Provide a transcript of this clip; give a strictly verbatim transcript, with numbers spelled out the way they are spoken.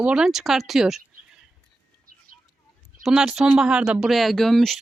Oradan çıkartıyor. Bunlar sonbaharda buraya gömmüş.